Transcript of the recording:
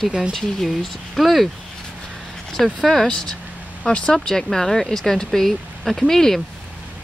Going to use glue. So first, our subject matter is going to be a chameleon.